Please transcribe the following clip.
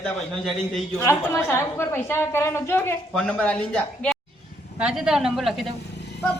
પૈસાનું સેટિંગ થઈ ગયું. હાલ તમારા સાહેબ ઉપર પૈસા કરાવી નાખજો કે. ફોન નંબર આલીને જા. આજે તારો નંબર લખી દઉં. પણ.